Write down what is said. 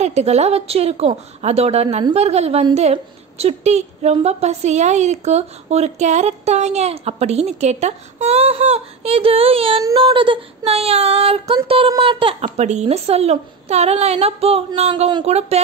கேரட்டுகளை வச்சிருக்கோம். அதோட நண்பர்கள் வந்து, சுட்டி ரொம்ப பசியா இருக்கு, ஒரு கேரட் தாங்க அப்படின்னு கேட்டா, ஆஹா இது என்னோடது, நான் யாருக்கும் தரமாட்டேன் அப்படின்னு சொல்லும். தரலாம் என்ன போ, நாங்க உன் கூட.